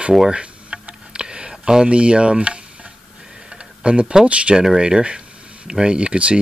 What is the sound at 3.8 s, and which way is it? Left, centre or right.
Speech, right.